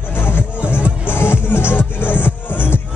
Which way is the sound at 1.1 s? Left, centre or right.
Left.